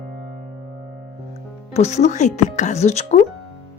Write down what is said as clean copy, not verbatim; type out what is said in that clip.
Послухайте казочку.